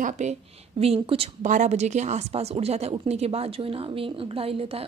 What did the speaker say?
यहाँ पे विंग कुछ 12 बजे के आसपास उठ जाता है। उठने के बाद जो है ना विंग अंगड़ाई लेता है।